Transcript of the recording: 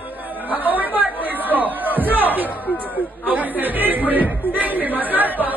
And how we badness go? Sure. And we say big win, big thing, a